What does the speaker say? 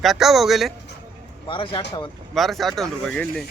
काका, भाव गेले? 1258. 1258 रुपये गेले.